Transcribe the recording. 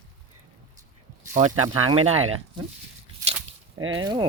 พอจับหางไม่ได้เหรอ เอ้า